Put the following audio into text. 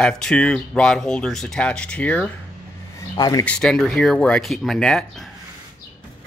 I have two rod holders attached here. I have an extender here where I keep my net.